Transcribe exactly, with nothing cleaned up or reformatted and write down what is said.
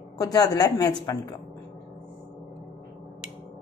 கொஞ்சம் அதில் மேட்ச் பண்ணிக்குவோம்.